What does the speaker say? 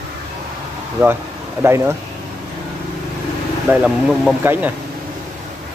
Rồi ở đây nữa, đây là mâm cánh này.